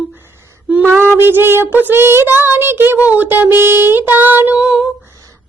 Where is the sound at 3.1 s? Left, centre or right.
Right.